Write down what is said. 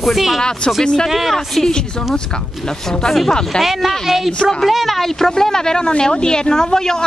Quel palazzo che sta di là, lì ci sono scavi, la Ripalta. Ma il problema però non è odierno, non voglio.